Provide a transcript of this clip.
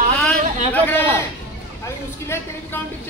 अभी उसके लिए तेरी भी काउंटिंग।